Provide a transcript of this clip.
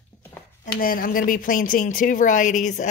And then I'm going to be planting two varieties